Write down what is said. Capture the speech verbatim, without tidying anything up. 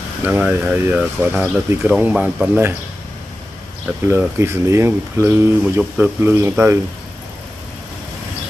ហ្នឹងហើយហើយគាត់ថានៅទីក្រុងបានប៉ុណ្ណេះតែភ្លើងអគ្គិសនីវាភ្លឺមួយយប់ទៅភ្លឺអញ្ចឹងទៅ។